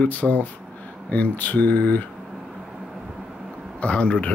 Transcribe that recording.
Itself into 100